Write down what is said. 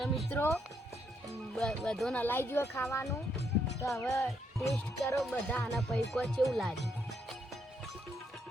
તો મિત્રો, બધોને હલાઈ ગયો ખાવાનું. તો હવે ટેસ્ટ કરો બધા અને પછી કહો કેવું લાગ્યું.